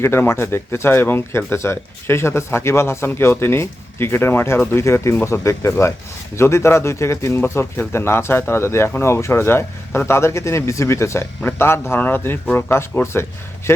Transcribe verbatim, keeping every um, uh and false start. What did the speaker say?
ক্রিকেটের মাঠে দেখতে চায় এবং খেলতে চায়। সেই সাথে সাকিব আল হাসানকেও তিনি ক্রিকেটের মাঠে আরও দুই থেকে তিন বছর দেখতে চায়। যদি তারা দুই থেকে তিন বছর খেলতে না চায়, তারা যদি এখনও অবসরে যায়, তাহলে তাদেরকে তিনি বিসিবিতে চায়। মানে তার ধারণাটা তিনি প্রকাশ করছে। সেই।